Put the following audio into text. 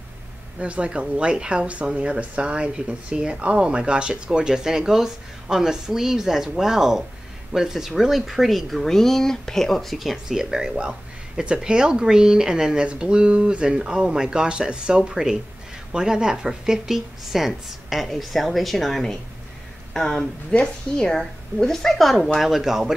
There's like a lighthouse on the other side, if you can see it. Oh my gosh, it's gorgeous. And it goes on the sleeves as well. But it's this really pretty green, pale, oops, you can't see it very well. It's a pale green, and then there's blues, and oh my gosh, that's so pretty. Well, I got that for 50 cents at a Salvation Army. This here, well, this I got a while ago, but